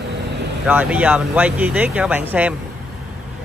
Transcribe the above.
Rồi bây giờ mình quay chi tiết cho các bạn xem.